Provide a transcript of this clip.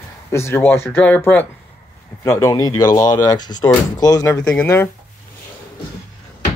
This is your washer dryer prep. If you don't need, you got a lot of extra storage for clothes and everything in there.